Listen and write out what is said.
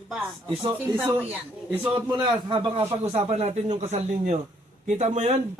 Isuot mo na habang pag-usapan natin yung kasal ninyo. Kita mo yan?